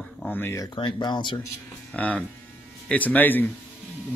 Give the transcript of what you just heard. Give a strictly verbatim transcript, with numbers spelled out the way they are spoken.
On the uh, crank balancer. Um, it's amazing.